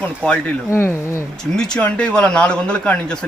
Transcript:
క్వాలిటీలో. జిమ్మిచ్చు అంటే ఇవాళ 400 కాడి నుంచి. అసలు.